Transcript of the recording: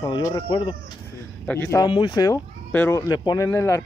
Cuando yo recuerdo. Aquí estaba muy feo, pero le ponen el arco.